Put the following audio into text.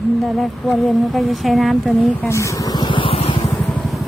แต่ละครัวเรือนเขาก็จะใช้น้ำตัวนี้กัน